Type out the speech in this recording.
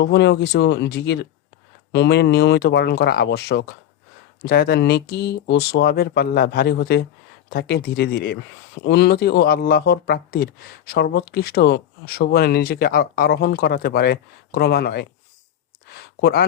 শোভনীয় কিছু জিকির মুমিনের নিয়মিত পালন করা আবশ্যক, যাতে তার নেকি ও সোয়াবের পাল্লা ভারী হতে থাকে ধীরে ধীরে। উন্নতি ও আল্লাহর প্রাপ্তির সর্বোৎকৃষ্ট শোভনে নিজেকে আরোহণ করাতে পারে ক্রমান্বয়ে। কোরআন।